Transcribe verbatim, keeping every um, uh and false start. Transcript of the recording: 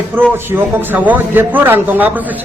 Jephru sio kok sao, jephru rang tongo aphuru.